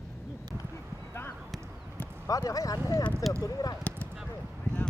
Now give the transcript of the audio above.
เดี๋ยวให้อันเสิร์ฟตัวนี้ก็ได้